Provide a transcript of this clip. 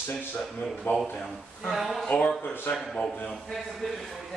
Cinch that middle bolt in, Yeah, or put a second bolt in. Take some pictures.